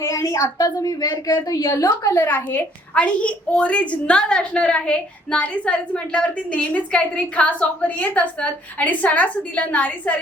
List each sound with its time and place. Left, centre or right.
0.0 s a woman's voice: left
1.3 s a woman's voice: left
1.9 s a child's voice: left